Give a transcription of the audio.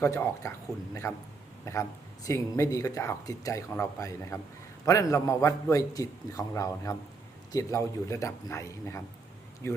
ก็จะออกจากคุณนะครับ สิ่งไม่ดีก็จะออกจิตใจของเราไปนะครับ เพราะฉะนั้นเรามาวัดด้วยจิตของเรานะครับ จิตเราอยู่ระดับไหนนะครับ อยู่